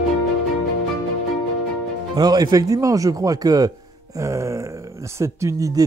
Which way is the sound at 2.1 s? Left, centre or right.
Right.